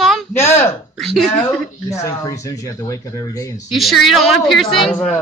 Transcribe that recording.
Mom? No, no, no. Just think pretty soon you have to wake up every day and see. You sure you don't want a piercing?